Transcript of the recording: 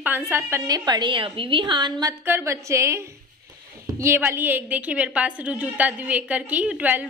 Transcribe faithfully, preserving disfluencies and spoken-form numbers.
पाँच सात पन्ने पड़े हैं अभी। विहान मत कर बच्चे। ये वाली एक देखिए मेरे पास रुजुता दिवेकर की ट्वेल्व।